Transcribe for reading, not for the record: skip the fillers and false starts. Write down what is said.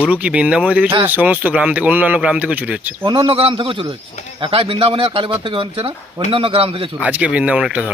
গরু কি বৃন্দাবন থেকে চুরি হচ্ছে? সমস্ত গ্রাম থেকে, অন্যান্য গ্রাম থেকে চুরি হচ্ছে? অন্য অন্য গ্রাম থেকেও চুরি হচ্ছে, একাই বৃন্দাবনী আর কালীবাদ থেকে হচ্ছে না, অন্যান্য গ্রাম থেকে চুরি। আজকে বৃন্দাবন একটা ধরা।